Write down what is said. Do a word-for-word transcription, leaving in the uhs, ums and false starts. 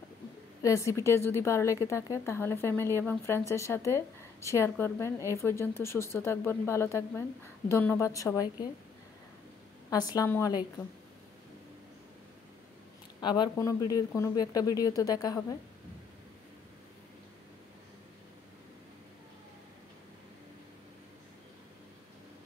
রেসিপিটা যদি ভালো লেগে থাকে তাহলে ফ্যামিলি এবং ফ্রেন্ডসের সাথে শেয়ার করবেন। এই পর্যন্ত সুস্থ থাকবেন, ভালো থাকবেন। ধন্যবাদ সবাইকে। আসসালামু আলাইকুম। আবার কোনো ভিডিও কোনো একটা ভিডিওতে দেখা হবে।